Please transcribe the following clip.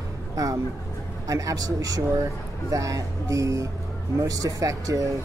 I'm absolutely sure that the most effective